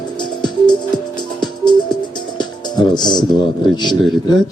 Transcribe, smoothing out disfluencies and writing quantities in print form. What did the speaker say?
Раз, два, три, четыре, пять.